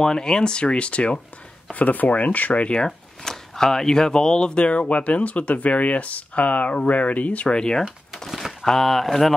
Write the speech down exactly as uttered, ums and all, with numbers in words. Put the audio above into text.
one and Series two for the four inch right here. Uh, you have all of their weapons with the various uh, rarities right here. Uh, and then